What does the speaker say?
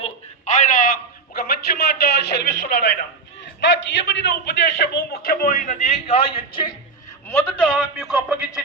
ఆయన ఒక మంచి మాట సెలవిస్తున్నాడు. ఆయన నాకు ఇవ్వబడిన ఉపదేశము ముఖ్యమైనదిగా ఎంచి మొదట మీకు అప్పగించి.